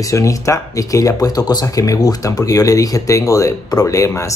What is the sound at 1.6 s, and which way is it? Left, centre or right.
Speech, left.